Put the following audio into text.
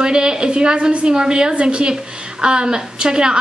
Enjoyed it. If you guys want to see more videos, then keep checking out.